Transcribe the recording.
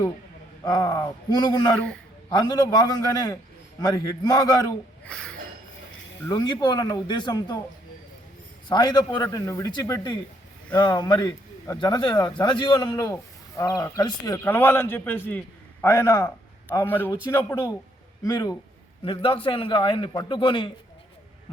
పూనుకున్నారు. అందులో భాగంగానే మరి హిడ్మా గారు లొంగిపోవాలన్న ఉద్దేశంతో సాయుధ పోరాటాన్ని విడిచిపెట్టి మరి జనజీవనంలో కలిసి కలవాలని చెప్పేసి ఆయన మరి వచ్చినప్పుడు మీరు నిర్దాక్షిణ్యంగా ఆయన్ని పట్టుకొని.